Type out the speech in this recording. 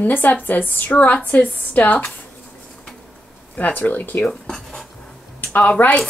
This up says struts his stuff. That's really cute. All right,